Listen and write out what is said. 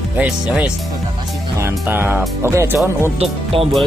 Wes, ya wes. Mantap. Oke, John, untuk tombol.